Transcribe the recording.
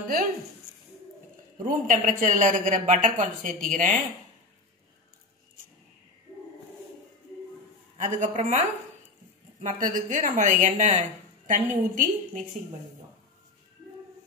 வந்து ரூம் டெம்பரேச்சரில் இருக்கிற பட்டர் கொஞ்சம் சேர்த்திக்கிறேன். அதுக்கப்புறமா மற்றதுக்கு நம்ம எண்ணெய் தண்ணி ஊற்றி மிக்சிங் பண்ணிக்கலாம்.